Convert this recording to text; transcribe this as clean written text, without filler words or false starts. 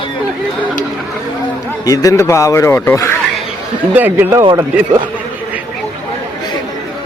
ഇതിന്റെ പാവൊരു ഓട്ടോ. ഇത് എങ്ങോട്ടാ ഓടേണ്ടത്?